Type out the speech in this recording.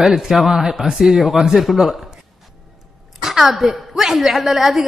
Waalidkaa baan ahay, qaansiir iyo qaansiir ku dhala. Aabe, wecel wecel dhalay adiga.